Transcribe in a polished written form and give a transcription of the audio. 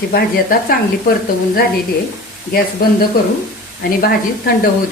भाजी आता चांगली परतवून झालेली आहे. गॅस बंद करू आणि भाजी थंड होऊ.